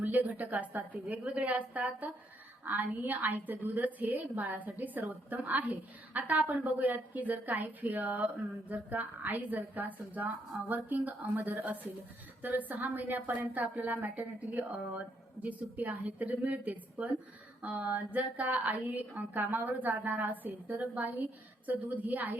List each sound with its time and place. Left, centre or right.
0.0 s a woman's voice: right